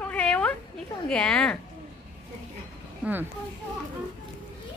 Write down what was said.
Con heo á với con gà. Ừ.